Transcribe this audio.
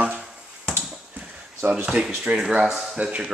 So I'll just take you straight across. That's your